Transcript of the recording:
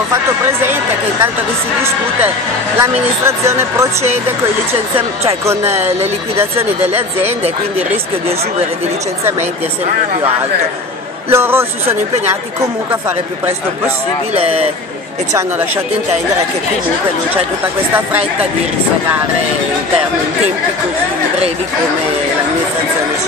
Ho fatto presente che intanto che si discute l'amministrazione procede con i licenziamenti, cioè con le liquidazioni delle aziende, e quindi il rischio di esuberi di licenziamenti è sempre più alto. Loro si sono impegnati comunque a fare il più presto possibile e ci hanno lasciato intendere che comunque non c'è tutta questa fretta di risanare in tempi così brevi come l'amministrazione ci